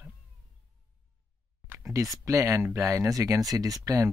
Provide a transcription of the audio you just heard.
Display and brightness, you can see display and